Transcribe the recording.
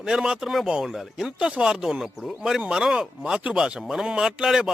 నేను మాత్రమే బాగుండాలి. ఇంత స్వార్థం ఉన్నప్పుడు మరి మన మాతృభాష, మనం మాట్లాడే